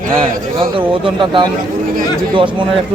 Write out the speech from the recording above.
হ্যাঁ, এখান থেকে ওজনটার দাম যদি 10 মনের একটু।